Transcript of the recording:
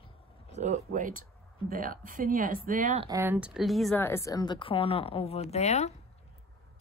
So wait, there, Finja is there and Lisa is in the corner over there.